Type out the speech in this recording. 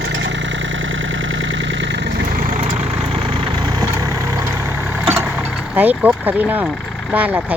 ไถกลบค่ะพี่น้อง หว่านละไถ